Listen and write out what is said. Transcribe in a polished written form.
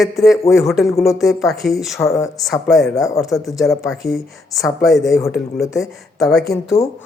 ক্ষেত্রে ওই হোটেলগুলোতে পাখি সাপ্লায়াররা, অর্থাৎ যারা পাখি সাপ্লাই দেয় হোটেলগুলোতে, তারা কিন্তু।